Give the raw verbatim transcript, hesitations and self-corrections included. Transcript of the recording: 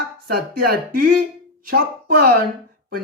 साती आठी छप्पन.